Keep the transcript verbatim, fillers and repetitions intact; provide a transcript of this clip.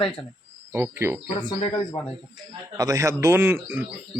बांधायचं नाही. Okay okay. परत संध्याकाळीच बांधायचं. आता ह्या दोन.